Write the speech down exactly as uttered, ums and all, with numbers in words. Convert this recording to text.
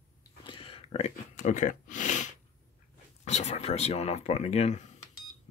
Right, okay. So if I press the on-off button again,